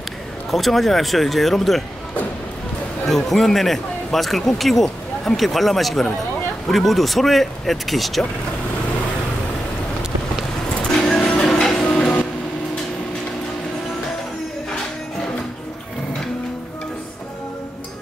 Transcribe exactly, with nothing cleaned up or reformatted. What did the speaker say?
걱정하지 마십시오. 이제 여러분들 그 공연 내내 마스크를 꼭 끼고 함께 관람하시기 바랍니다. 우리 모두 서로의 에티켓이죠.